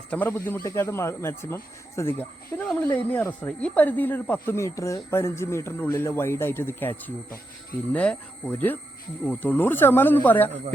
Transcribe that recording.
കസ്റ്റമറെ ബുദ്ധിമുട്ടിക്കാതെ maximum ശ്രദ്ധിക്കുക. പിന്നെ നമ്മൾ ലൈനിങ് അറസ്റ്റർ ഈ പരിധിയിൽ ഒരു 10 മീറ്റർ 15 മീറ്ററിന്റെ ഉള്ളിൽ വൈഡായിട്ട് ഇത് ക്യാച്ച് ചെയ്യും കേട്ടോ. പിന്നെ ഒരു 90% എന്ന് പറയാം.